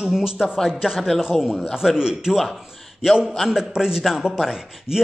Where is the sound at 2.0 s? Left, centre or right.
Centre.